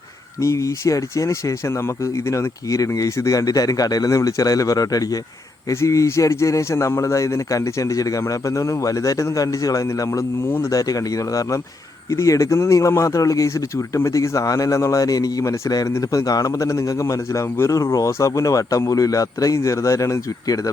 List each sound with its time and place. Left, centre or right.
0.3 s a man's voice: left
16.2 s speech: left